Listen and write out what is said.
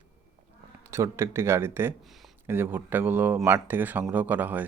ছোট্ট একটি গাড়িতে এই যে ভুট্টাগুলো মাঠ থেকে সংগ্রহ করা হয়েছে।